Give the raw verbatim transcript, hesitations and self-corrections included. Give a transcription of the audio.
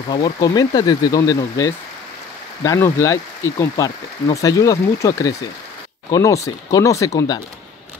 Por favor, comenta desde dónde nos ves, danos like y comparte. Nos ayudas mucho a crecer. Conoce, conoce con Dala.